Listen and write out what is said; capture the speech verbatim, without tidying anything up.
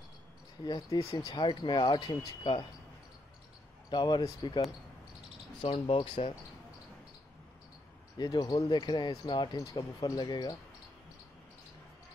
यह तीस inch height में आठ इंच का tower speaker sound box है। ये जो होल देख रहे हैं इसमें आठ इंच का बूफर लगेगा।